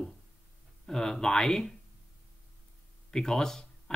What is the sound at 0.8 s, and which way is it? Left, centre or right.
Speech, centre.